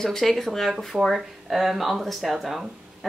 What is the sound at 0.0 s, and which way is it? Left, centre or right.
Speech, centre.